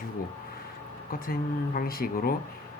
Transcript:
주고 똑같은 방식으로.